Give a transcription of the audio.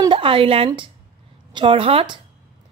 The Island, Jorhat.